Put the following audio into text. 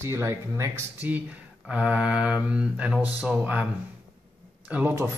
Like Nextie, and also a lot of